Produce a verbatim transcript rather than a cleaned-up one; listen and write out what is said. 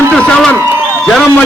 To seven జనం.